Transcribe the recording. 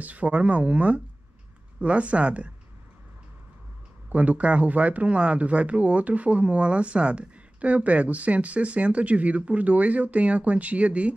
Forma uma laçada. Quando o carro vai para um lado e vai para o outro, formou a laçada. Então, eu pego 160, divido por 2, eu tenho a quantia de